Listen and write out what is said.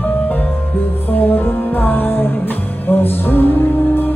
Before the night was through.